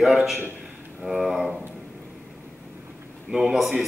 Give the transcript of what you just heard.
Ярче. Но у нас есть.